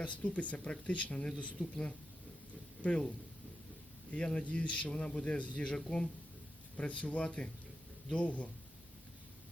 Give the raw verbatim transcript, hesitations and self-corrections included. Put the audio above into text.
Ступиця практично недоступна пилу. І я надіюсь, що вона буде з їжаком працювати довго.